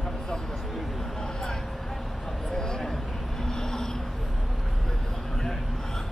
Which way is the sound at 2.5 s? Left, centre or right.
Left.